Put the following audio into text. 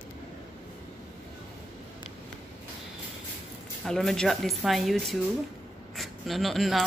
I let me drop this on YouTube. No, nothing now.